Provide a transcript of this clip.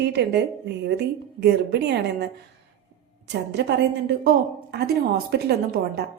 കിട്ടിയിട്ടുണ്ട് രേവതി ഗർഭിണിയാണെന്ന്. ചന്ദ്ര പറയുന്നുണ്ട്, ഓ അതിന് ഹോസ്പിറ്റലൊന്നും പോണ്ട.